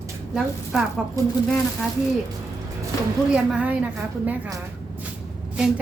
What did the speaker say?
แล้วกราบขอบคุณคุณแม่นะคะ ที่ ส่งทุเรียนมาให้นะคะ คุณแม่คะ เกรงใจ